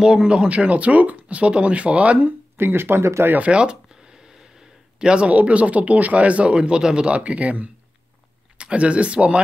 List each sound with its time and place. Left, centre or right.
0.0 s speech: centre
2.5 s speech: right
3.0 s speech: right
3.4 s speech: centre
5.0 s speech: right